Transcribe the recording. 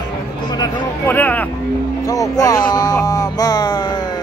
Thov kuaj ma.